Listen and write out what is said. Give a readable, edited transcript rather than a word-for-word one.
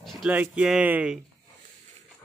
She's like, yay.